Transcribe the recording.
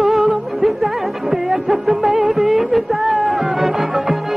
Oğlum size, deyə çatdım evimizə.